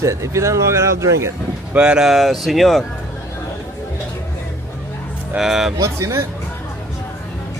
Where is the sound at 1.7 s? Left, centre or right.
Centre.